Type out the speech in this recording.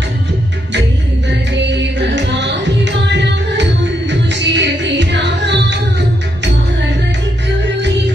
ദേവദേവ പാഹി പാടാനൊന്നു ചേർന്നിടാം. പാർവതിക്കൊരു.